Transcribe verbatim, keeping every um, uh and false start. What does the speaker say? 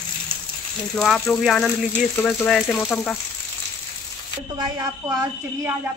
देख लो, आप लोग भी आनंद लीजिए सुबह सुबह ऐसे मौसम का। तो भाई आपको आज चलिए आज आप।